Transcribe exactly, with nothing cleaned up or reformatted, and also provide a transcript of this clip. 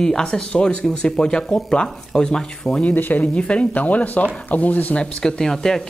Acessórios que você pode acoplar ao smartphone e deixar ele diferentão. Olha só alguns snaps que eu tenho até aqui.